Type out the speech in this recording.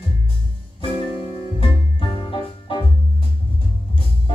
(no speech)